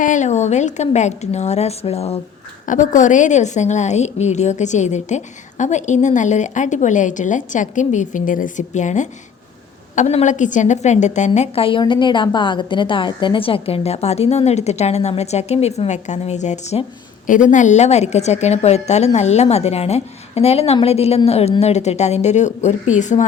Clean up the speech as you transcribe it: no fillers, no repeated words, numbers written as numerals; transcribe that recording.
Hello, welcome back to Nora's vlog. അപ്പോൾ കുറേ ദിവസങ്ങളായി വീഡിയോ ഒക്കെ ചെയ്തിട്ട്, അപ്പോൾ ഇന്ന് നല്ലൊരു അടിപൊളിയായിട്ടുള്ള ചക്കയും ബീഫിന്റെ റെസിപ്പിയാണ്. അപ്പോൾ നമ്മളെ കിച്ചണിന്റെ ഫ്രണ്ടിൽ തന്നെ കൈ കൊണ്ട് തന്നെ ഇടാൻ പാകത്തിന് താഴെ തന്നെ ചക്കയുണ്ട്. അപ്പോൾ അതിൽ നിന്നൊന്ന് എടുത്തിട്ടാണ് നമ്മൾ ചക്കയും ബീഫും വെക്കാമെന്ന് വിചാരിച്ച്. ഇത് നല്ല വരിക്ക ചക്കയാണ്, പഴുത്താലും നല്ല മധുരമാണ്. എന്തായാലും നമ്മളിതിലൊന്ന് എടുത്തിട്ട് അതിന്റെ ഒരു പീസ്.